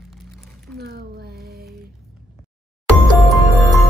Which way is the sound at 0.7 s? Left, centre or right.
Right.